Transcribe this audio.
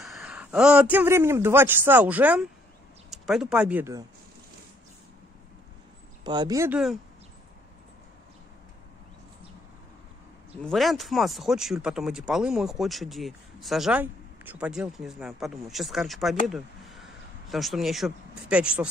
Тем временем 2 часа уже. Пойду пообедаю. Пообедаю. Вариантов масса. Хочешь, Юль, потом иди полы мой, хочешь, иди сажай. Что поделать, не знаю. Подумаю. Сейчас, короче, пообедаю. Потому что у меня еще в 5 часов.